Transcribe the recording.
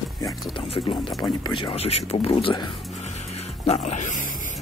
Jak to tam wygląda? Pani powiedziała, że się pobrudzę. No ale.